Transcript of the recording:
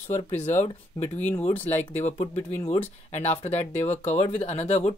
Were preserved between woods, like they were put between woods, and after that they were covered with another wood.